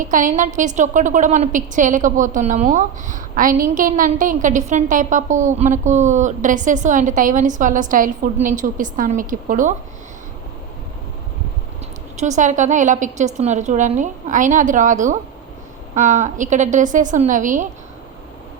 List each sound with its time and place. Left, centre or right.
0.0 s a woman's voice: right
12.1 s a woman's voice: right